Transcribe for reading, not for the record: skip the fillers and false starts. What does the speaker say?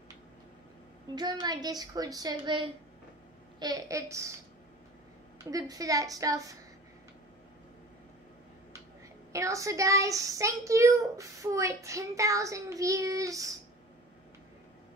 Join my Discord server. It's good for that stuff. And also, guys, thank you for 10,000 views.